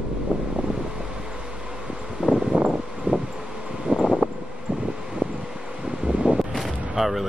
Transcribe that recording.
I really